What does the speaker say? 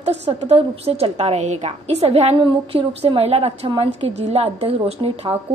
तक सतत रूप से चलता रहेगा। इस अभियान में मुख्य रूप से महिला रक्षा मंच के जिला अध्यक्ष रोशनी ठाकुर।